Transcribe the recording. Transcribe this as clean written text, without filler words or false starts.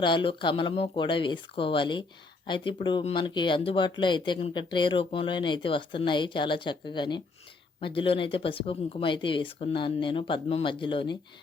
కమలము కూడా వేసుకోవాలి. అయితే ఇప్పుడు మనకి అందుబాటులో అయితే కనుక ట్రే రూపంలోనైతే వస్తున్నాయి చాలా చక్కగానే. మధ్యలోనైతే పసుపు కుంకుమ అయితే వేసుకున్నాను నేను పద్మం మధ్యలోని.